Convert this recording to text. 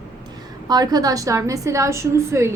Arkadaşlar, mesela şunu söyleyeyim.